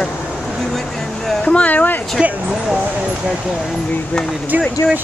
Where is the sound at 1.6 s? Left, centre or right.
Left.